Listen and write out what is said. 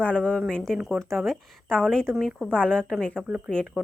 ভালোভাবে মেনটেন করতে হবে, তাহলেই তুমি খুব ভালো একটা makeup look create করতে।